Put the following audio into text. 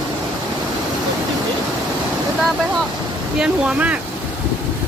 ตาไปเถอะเวียนหัวมาก